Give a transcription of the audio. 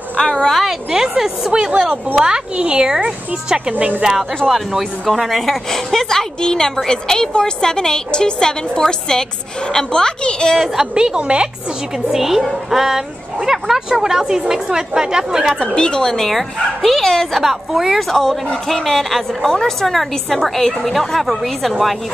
All right, this is sweet little Blackie here. He's checking things out. There's a lot of noises going on right here. His ID number is A4782746, and Blackie is a beagle mix, as you can see. We're not sure what else he's mixed with, but definitely got some beagle in there. He is about 4 years old, and he came in as an owner surrender on December 8th, and we don't have a reason why he